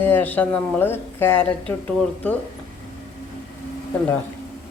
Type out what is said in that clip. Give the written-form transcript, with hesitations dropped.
ശേഷം നമ്മൾ ക്യാരറ്റ് ഇട്ട് കൊടുത്തു. കണ്ടോ?